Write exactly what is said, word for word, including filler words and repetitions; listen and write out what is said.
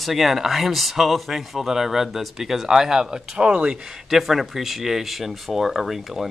Again, I am so thankful that I read this because I have a totally different appreciation for A Wrinkle in